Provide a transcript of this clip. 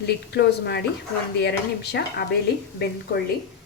Lid close ಮಾಡಿ 1-2 ನಿಮಿಷ ಹಬೆಲಿ ಬೆಂದ್ಕೊಳ್ಳಿ.